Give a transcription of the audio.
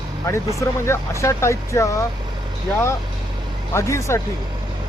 आणि दुसरं म्हणजे अशा टाईपच्या या आगीसाठी.